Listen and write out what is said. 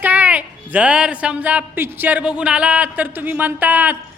काय, जर समजा पिक्चर बघून आलात तर तुम्ही म्हणतात.